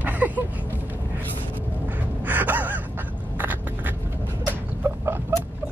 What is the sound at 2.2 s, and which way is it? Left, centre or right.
Gasp, right.